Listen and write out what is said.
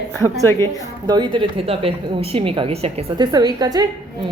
갑자기 너희들의 대답에 의심이 가기 시작했어. 됐어, 여기까지?